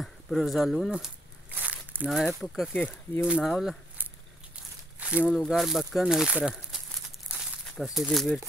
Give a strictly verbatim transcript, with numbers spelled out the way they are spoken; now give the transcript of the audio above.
Para os alunos, na época que iam na aula, tinha um lugar bacana aí para para se divertir.